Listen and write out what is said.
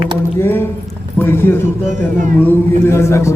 लोकांचे पैसे सुद्धा त्यांना मिळून गेले.